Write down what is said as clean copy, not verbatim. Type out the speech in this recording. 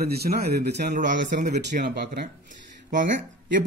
இருந்துச்சுன்னா இது இந்த சேனலோட ஆக சிறந்த வெற்றியாக நான் பார்க்குறேன். வாங்க.